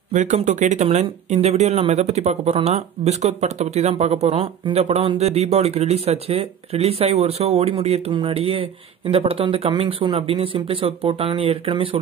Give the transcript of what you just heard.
Welcome to கேடி தமிழன். இந்த வீடியோவில் நம்ம எதை பற்றி பார்க்க போகிறோம்னா பிஸ்கோத் படத்தை பற்றி தான் பார்க்க போகிறோம். இந்த படம் வந்து தீபாவளிக்கு ரிலீஸ் ஆச்சு. ரிலீஸ் ஆகி ஒரு ஷோ ஓடி முடியறதுக்கு முன்னாடியே இந்த படத்தை வந்து கம்மிங் சூன் அப்படின்னு சிம்பிளி சவுத் போட்டாங்கன்னு ஏற்கனவே.